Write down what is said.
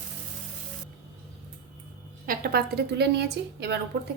একটা পাত্রে তুলে নিয়েছি। এবার উপর থেকে।